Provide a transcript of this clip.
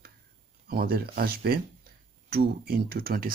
আমাদের আসবে 2 ইন্টু 20।